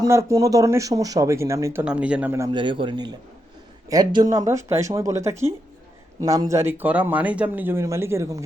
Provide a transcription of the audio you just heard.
আপনার কোনো ধরনের সমস্যা হবে কিনা, আপনি তো নিজের নামে নামজারিও করে নিলেন। এর জন্য আমরা প্রায় সময় বলে থাকি, নামজারি করা মানেই যে আপনি জমির মালিক এরকম।